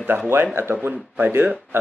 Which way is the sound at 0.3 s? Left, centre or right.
Right.